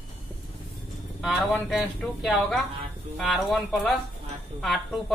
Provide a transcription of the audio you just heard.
R1 tends to क्या होगा? R1 plus R2।